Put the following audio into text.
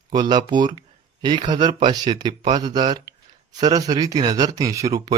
कोल्हापूर 1500 ते 5000, सरासरी 3300 रुपये.